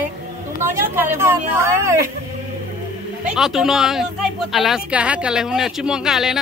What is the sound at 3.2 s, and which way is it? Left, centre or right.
Speech, centre.